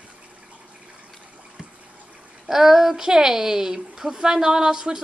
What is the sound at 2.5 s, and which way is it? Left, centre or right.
Speech, centre.